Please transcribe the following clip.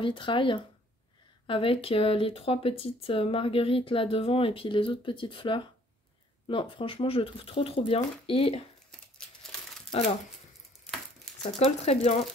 Vitrail avec les trois petites marguerites là devant et puis les autres petites fleurs. Non, franchement, je le trouve trop trop bien. Et alors, ça colle très bien.